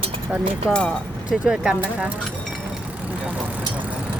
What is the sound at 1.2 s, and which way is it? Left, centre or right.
Speech, centre.